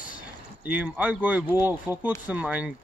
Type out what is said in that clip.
Im Allgäu, wo vor kurzem ein